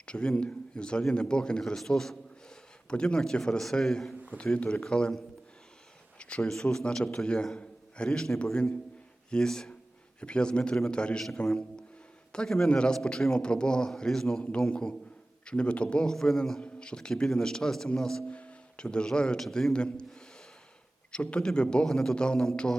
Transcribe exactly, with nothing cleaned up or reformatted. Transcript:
Що Він і взагалі не Бог і не Христос, подібно як ті фарисеї, котрі дорікали, що Ісус начебто є грішний, бо Він їсть і п'є з митарями та грішниками. Так і ми не раз почуємо про Бога різну думку, що нібито Бог винен, що такі біди нещастя в нас, чи в державі, чи де-інде, що то ніби Бог не додав нам чогось.